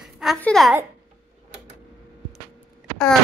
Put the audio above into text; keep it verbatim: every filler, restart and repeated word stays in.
After that, um,